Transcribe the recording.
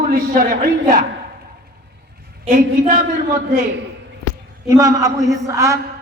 শারঈয়্যা, এই কিতাবের মধ্যে ইমাম আবু ইসহাক।